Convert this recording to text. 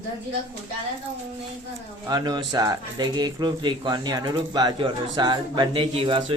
અનુસાર, એટલે કે એકરૂપ ત્રિકોણની અનુરૂપ બાજુ અનુસાર બંને જીવાશો.